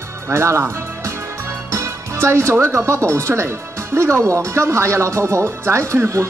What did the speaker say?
係啦嗱，製造一個 bubble 出嚟，呢個黃金夏日樂泡泡就喺屯門。